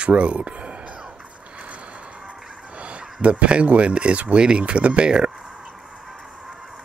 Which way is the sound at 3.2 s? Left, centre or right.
Right.